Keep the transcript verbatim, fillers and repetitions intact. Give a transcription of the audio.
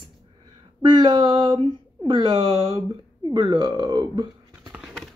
Blob, blob, blob.